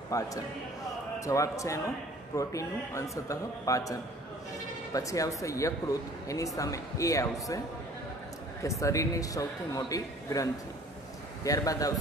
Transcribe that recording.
પાચન. જવાબ છે એનો પ્રોટીનનું અંશતઃ પાચન. પછી આવશે યકૃત, એની સામે એ આવશે કે શરીરની સૌથી મોટી ગ્રંથિ. ત્યારબાદ આવશે.